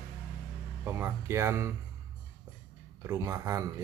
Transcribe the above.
Pemakaian rumahan.